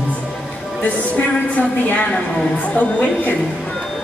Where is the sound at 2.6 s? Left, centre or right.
Left.